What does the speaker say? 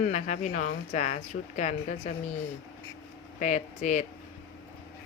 นะคะพี่น้องจ๋าชุดกันก็จะมี 87